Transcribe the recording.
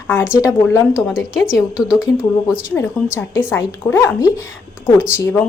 আর যেটা বললাম তোমাদেরকে যে উত্তর দক্ষিণ পূর্ব পশ্চিম এরকম চারটে সাইড করে আমি করছি। এবং